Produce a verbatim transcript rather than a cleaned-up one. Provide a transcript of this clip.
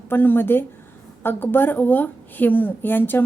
छप्पन्नमध्ये अकबर व हेमू यांच्या.